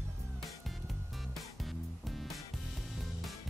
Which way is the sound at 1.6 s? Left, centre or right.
Centre.